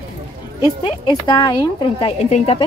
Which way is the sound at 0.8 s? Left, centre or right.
Left.